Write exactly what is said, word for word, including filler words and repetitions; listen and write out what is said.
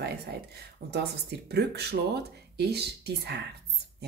Weisheit. Und das, was dir die Brücke schlägt, ist dein Herz.